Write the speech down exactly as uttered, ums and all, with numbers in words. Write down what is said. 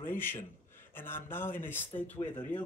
And I'm now in a state where the Rio